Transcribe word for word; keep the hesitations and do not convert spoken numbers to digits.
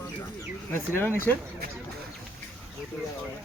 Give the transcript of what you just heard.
না, সিরিয়াল নিষেধ।